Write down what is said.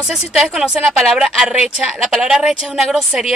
No sé si ustedes conocen la palabra arrecha. La palabra arrecha es una grosería.